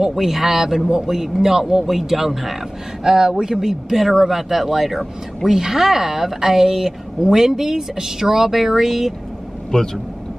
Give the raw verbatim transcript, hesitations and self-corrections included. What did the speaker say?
What we have and what we, not what we don't have. Uh, we can be bitter about that later. We have a Wendy's strawberry Blizzard.